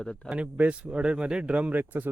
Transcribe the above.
आणि बेस मॉडेलमध्ये ड्रम ब्रेकचं.